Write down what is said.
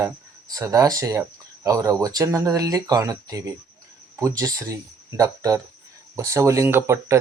ಸದಾಶಯ ಅವರ ವಚನದಲ್ಲಿ ಕಾಣುತ್ತೇವೆ. ಪೂಜ್ಯಶ್ರೀ ಡಾಕ್ಟರ್ ಬಸವಲಿಂಗ.